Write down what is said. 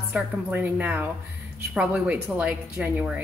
Start complaining now. Should probably wait till like January.